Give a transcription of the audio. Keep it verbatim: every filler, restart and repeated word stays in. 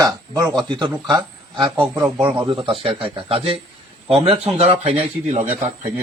Borok অতীত nukha a Kokborok borok অভিজ্ঞতা share khaika kaje comrade song jara phainai chini loge tak phainai.